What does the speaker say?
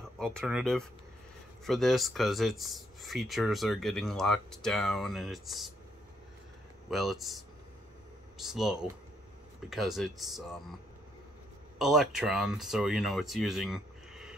alternative for this, because its features are getting locked down and it's, well, it's slow because it's Electron, so, you know, it's using